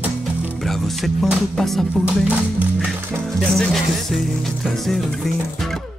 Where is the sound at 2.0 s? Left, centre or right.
Right.